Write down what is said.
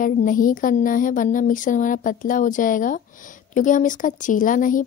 Add नहीं करना है, वरना मिक्सचर हमारा पतला हो जाएगा, क्योंकि हम इसका चीला नहीं।